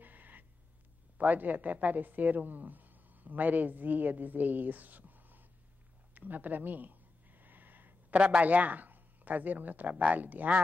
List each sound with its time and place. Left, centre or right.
0.0 s gasp: right
1.1 s speech: right
6.1 s a sound: right
8.1 s speech: right
8.5 s speech: right